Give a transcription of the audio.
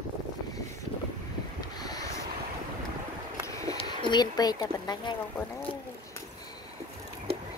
មានពេកតែប៉ុណ្្នឹងហើយបងប្អូនអើយ។